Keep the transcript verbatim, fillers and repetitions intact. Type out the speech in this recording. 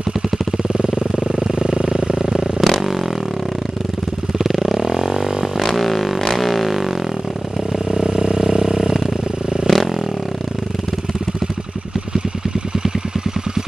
(no speech)